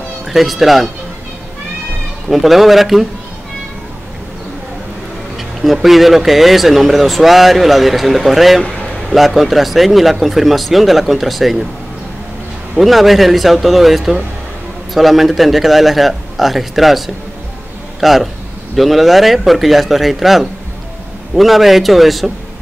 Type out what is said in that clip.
Registrar. Como podemos ver aquí, nos pide lo que es el nombre de usuario, la dirección de correo, la contraseña y la confirmación de la contraseña. Una vez realizado todo esto, solamente tendría que darle a registrarse. Claro, yo no le daré porque ya estoy registrado. Una vez hecho eso,